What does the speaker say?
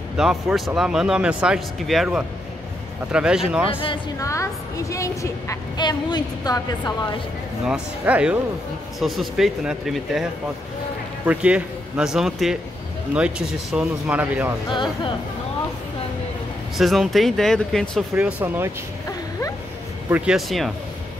Dá uma força lá, manda uma mensagem que vieram através de nós. Através de nós. E, gente, é muito top essa loja. Nossa, eu sou suspeito, né? Treme Terra é foda. Porque nós vamos ter noites de sonos maravilhosas agora. Nossa, meu. Vocês não têm ideia do que a gente sofreu essa noite. Porque assim, ó.